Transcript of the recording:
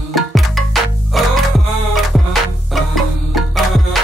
Oh, oh, oh, oh, oh.